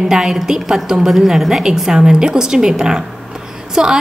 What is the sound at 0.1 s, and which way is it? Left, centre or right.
A woman's voice, centre.